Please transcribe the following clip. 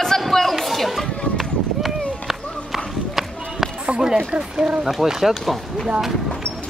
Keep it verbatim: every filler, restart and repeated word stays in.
По-русски. Погулять. На площадку? Да.